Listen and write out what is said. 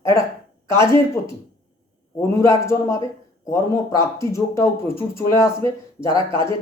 একটা কাজের প্রতি অনুরাগ জন্মাবে, কর্মপ্রাপ্তি যোগটাও প্রচুর চলে আসবে। যারা কাজের।